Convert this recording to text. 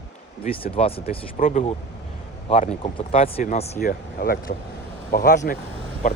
220 тисяч пробігу, гарній комплектації. У нас є електробагажник.